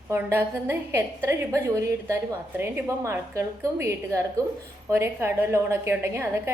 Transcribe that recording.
ഉണ്ടാക്കുന്ന എത്ര രൂപ ജോലി എടുത്താലും അത്രയും രൂപ മക്കൾക്കും വീട്ടുകാർക്കും ഒരേ കട ലോണൊക്കെ ഉണ്ടെങ്കിൽ അതൊക്കെ.